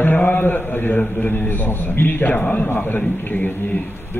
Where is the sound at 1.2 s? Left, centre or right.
Left.